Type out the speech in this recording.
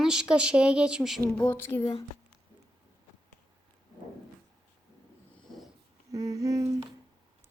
Yanlışlıkla şeye geçmişim, bot gibi. Hı.